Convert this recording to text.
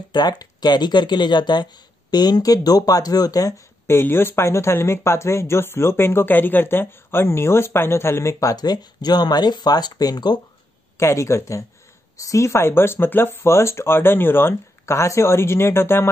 Tract carry करके ले जाता है। पेन के दो पाथवे होते हैं, पेलियो स्पाइनोथैलेमिक पाथवे जो स्लो पेन को कैरी करते हैं और neo spinothalamic pathway जो हमारे फास्ट पेन को कैरी करते हैं। सी फाइबर्स मतलब first order neuron कहाँ से ओरिजिनेट होता है?